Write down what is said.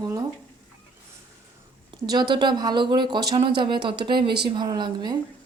যতটা ভালো করে কষানো যাবে ততটাই বেশি ভালো লাগবে।